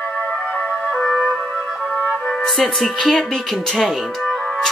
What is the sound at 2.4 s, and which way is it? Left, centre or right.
Speech, centre.